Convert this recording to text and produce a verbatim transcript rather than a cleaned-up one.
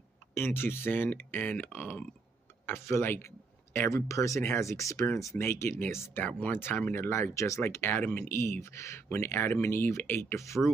into sin, and um, I feel like every person has experienced nakedness that one time in their life, just like Adam and Eve. When Adam and Eve ate the fruit,